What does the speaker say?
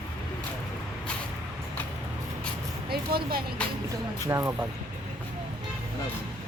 சரி, போதும்பா எங்களுக்கு. இந்தாங்க பாத்து.